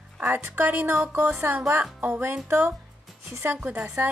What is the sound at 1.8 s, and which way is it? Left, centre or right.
Music, right.